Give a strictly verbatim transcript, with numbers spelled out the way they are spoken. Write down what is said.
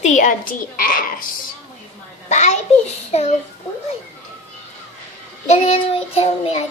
The uh, D S. Barbie's so good. And Henry told me I